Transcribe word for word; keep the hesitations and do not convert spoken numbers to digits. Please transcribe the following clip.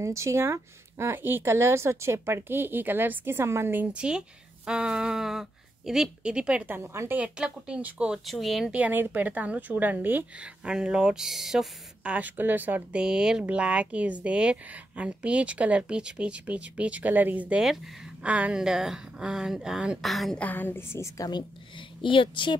మంచిగా ఈ కలర్స్ వచ్చేప్పటికి ఈ కలర్స్కి సంబంధించి ఇది ఇది పెడతాను, అంటే ఎట్లా కుట్టించుకోవచ్చు ఏంటి అనేది పెడతాను చూడండి. And lots of ash colours are there, black is there, and peach colour, peach peach peach peach colour is there, and and and and and this is coming. ఈ వచ్చే.